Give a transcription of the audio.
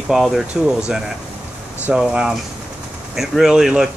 All their tools in it. So it really looked